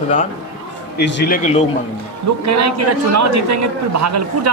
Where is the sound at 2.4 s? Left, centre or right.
Right.